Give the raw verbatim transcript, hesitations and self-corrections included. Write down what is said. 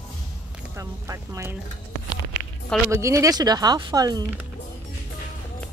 Tempat main. Kalau begini dia sudah hafal nih.